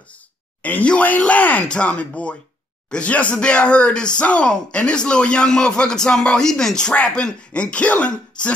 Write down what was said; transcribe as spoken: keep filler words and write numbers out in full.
And you ain't lying, Tommy boy. Cause yesterday I heard this song, and this little young motherfucker talking about he been trapping and killing since